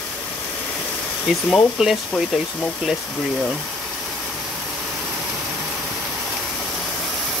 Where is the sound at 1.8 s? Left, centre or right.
Centre.